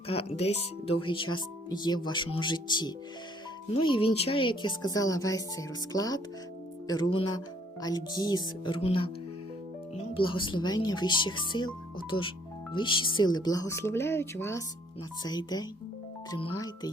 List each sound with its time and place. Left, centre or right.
0.1 s speech: left